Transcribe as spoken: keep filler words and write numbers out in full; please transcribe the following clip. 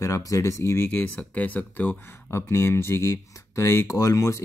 फिर आप Z S E V के कह सकते हो अपनी एम जी की। तो लाइक ऑलमोस्ट।